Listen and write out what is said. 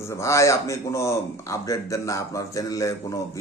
ভাই আপনি কোনো আপডেট দেন না, আপনার চ্যানেলে কোনো।